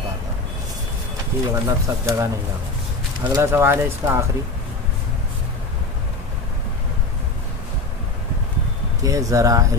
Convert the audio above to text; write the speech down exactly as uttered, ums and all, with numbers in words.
पाता, ठीक है, मतलब सब जगह नहीं जाता। अगला सवाल है इसका आखिरी कि ज़रा।